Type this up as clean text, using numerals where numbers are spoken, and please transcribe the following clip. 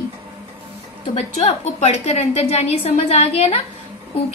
तो बच्चों आपको पढ़कर अंतर जानिए समझ आ गया ना। ऊ।